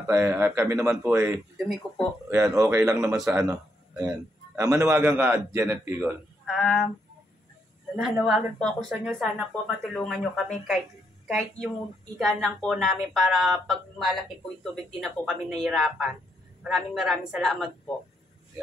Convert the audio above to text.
Kami naman po eh, Dumi ko po. Ayan, okay lang naman sa ano. Ayan. Manawagan ka, Janet Pigol. Nananawagan po ako sa inyo. Sana po matulungan nyo kami kahit yung igan lang po namin para pag malaki po yung tubig, di na po kami nahirapan. Maraming maraming salamat po.